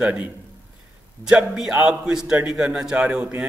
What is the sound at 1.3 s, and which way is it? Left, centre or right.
A man's voice, centre.